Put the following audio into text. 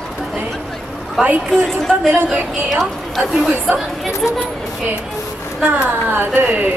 네. 마이크 잠깐 내려놓을게요. 아, 들고 있어? 괜찮아. 이렇게. 하나, 둘.